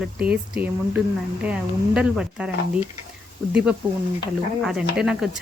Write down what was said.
Taste ఏముంటుందంటే ఉండలు పడతారండి, ఉద్దిపప్పు ఉండలు. అదంటే నాకు.